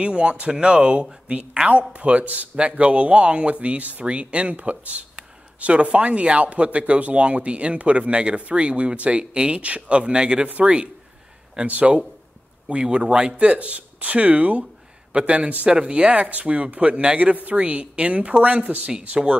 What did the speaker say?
Want to know the outputs that go along with these three inputs. So to find the output that goes along with the input of negative 3, we would say h of negative 3. And so we would write this, 2, but then instead of the x, we would put negative 3 in parentheses. So we're